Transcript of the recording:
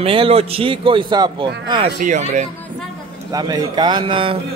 Melo, Chico y Sapo. Ah, sí, hombre. La mexicana.